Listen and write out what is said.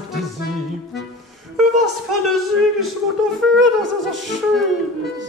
Sie, was kann der Sigismund dafür, dass er so schön ist?